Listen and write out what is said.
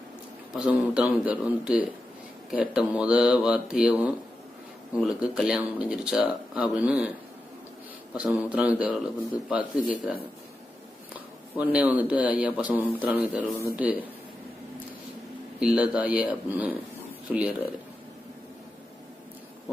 பசும்பொன் முத்துராமலிங்க தேவர் வந்துட்டு கேட்ட மொத வார்த்தையவும் உங்களுக்கு கல்யாணம் முடிஞ்சிருச்சா அப்படின்னு பசும்பொன் முத்துராமலிங்க தேவர்களை வந்து பார்த்து கேட்குறாங்க. உடனே வந்துட்டு ஐயா பசும்பொன் முத்துராமலிங்க தேவர் வந்துட்டு இல்லை தாயே அப்படின்னு சொல்லிடுறாரு.